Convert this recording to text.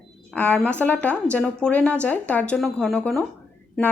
আর মশলাটা যেন পুড়ে না যায় তার জন্য ঘন ঘন।